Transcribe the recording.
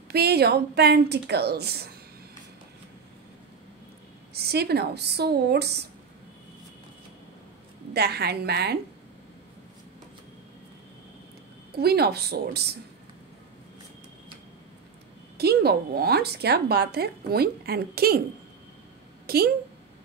Page of Pentacles, Seven of Swords, the Hangman, Queen of Swords, King of Wands. क्या बात है, Queen and King, King.